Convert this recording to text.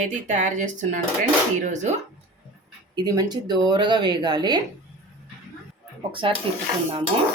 అయితే తయారు చేస్తున్నాను ఫ్రెండ్స్ ఈరోజు. ఇది మంచి దోరగా వేగాలి. ఒకసారి తిప్పుకుందాము.